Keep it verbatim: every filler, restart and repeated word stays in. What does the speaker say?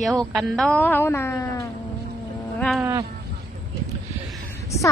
Điêu căn đó na.